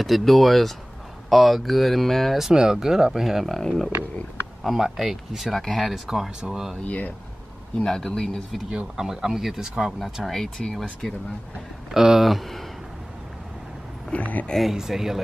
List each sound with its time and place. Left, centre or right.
0.0 s speech: centre
2.5 s speech: centre
3.5 s speech: centre
4.7 s speech: centre
6.8 s speech: left
7.8 s speech: centre
8.7 s speech: centre
10.2 s speech: centre
11.9 s speech: centre
12.3 s speech: centre
14.1 s speech: left
14.6 s speech: centre